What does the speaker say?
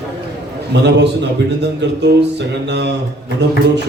मनापासून अभिनंदन करतो. सगळ्यांना मनपूर्वक.